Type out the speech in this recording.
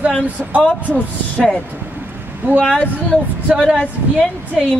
Wam z oczu zszedł. Błaznów coraz więcej.